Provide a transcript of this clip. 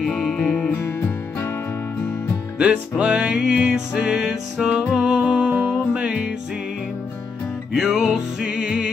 This place is so amazing, you'll see.